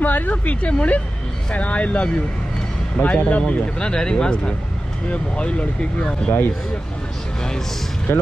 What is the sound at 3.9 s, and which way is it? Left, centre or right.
Speech, centre.